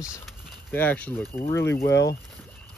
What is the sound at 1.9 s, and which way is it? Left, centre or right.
Speech, left.